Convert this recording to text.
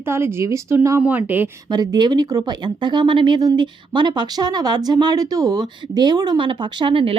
జీవిస్తున్నాము అంటే మరి దేవుని కృప ఎంతగా మన మీద ఉంది. మన పక్షాన వాద్యమాడుతూ దేవుడు మన పక్షాన.